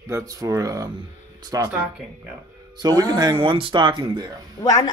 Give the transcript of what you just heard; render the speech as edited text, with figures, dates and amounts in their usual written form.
That's for stocking. Stocking, yeah. So we can hang one stocking there. Well,